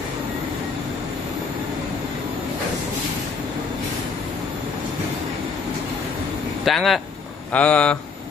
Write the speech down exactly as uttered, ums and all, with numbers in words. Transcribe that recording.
Trắng á. Ờ.